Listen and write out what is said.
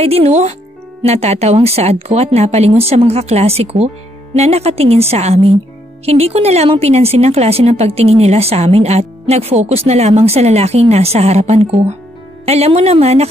Din oh, natatawang saad ko at napalingon sa mga kaklase ko na nakatingin sa amin. Hindi ko na lamang pinansin ang klase ng pagtingin nila sa amin at nag-focus na lamang sa lalaking nasa harapan ko. Alam mo naman na.